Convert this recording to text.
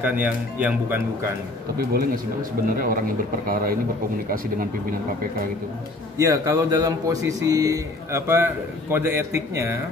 Yang bukan-bukan. Tapi boleh nggak sih Bang sebenarnya orang yang berperkara ini berkomunikasi dengan pimpinan KPK gitu? Ya, kalau dalam posisi apa kode etiknya.